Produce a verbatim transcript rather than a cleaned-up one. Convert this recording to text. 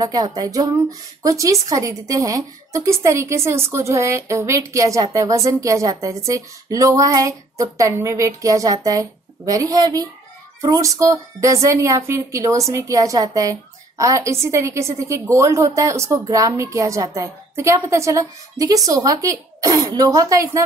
क्या होता है? जो हम कोई चीज खरीदते हैं तो किस तरीके से उसको जो है वेट किया जाता है, वजन किया जाता है। जैसे लोहा है तो टन में वेट किया जाता है, very heavy. Fruits को डजन या फिर किलोज में किया जाता है। और इसी तरीके से देखिए गोल्ड होता है उसको ग्राम में किया जाता है। तो क्या पता चला, देखिए सोहा की लोहा का इतना।